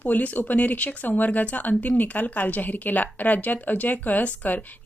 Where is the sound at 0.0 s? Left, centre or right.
Left.